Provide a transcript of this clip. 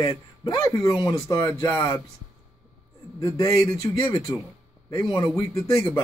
That black people don't want to start jobs the day that you give it to them. They want a week to think about